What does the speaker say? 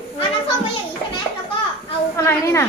เอาน้ำส้มไว้อย่างนี้ใช่ไหมแล้วก็เอา อะไรนี่น่ะ